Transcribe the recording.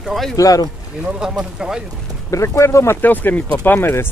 Caballo. Claro. Y no nada más el caballo. Recuerdo, Mateos, que mi papá me decía.